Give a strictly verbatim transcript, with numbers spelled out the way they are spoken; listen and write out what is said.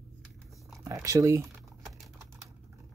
Actually,